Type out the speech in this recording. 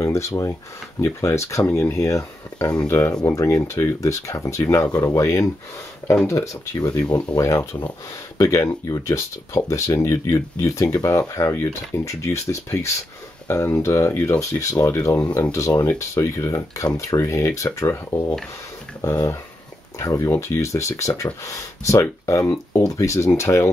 Going this way, and your players coming in here and wandering into this cavern. So you've now got a way in, and it's up to you whether you want a way out or not. But again, you would just pop this in. You'd think about how you'd introduce this piece, and you'd obviously slide it on and design it so you could come through here, etc., or however you want to use this, etc. So all the pieces entail.